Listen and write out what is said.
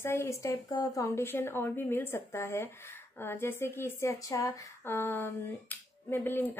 ऐसा ही इस टाइप का फाउंडेशन और भी मिल सकता है, जैसे कि इससे अच्छा मेबेलिन।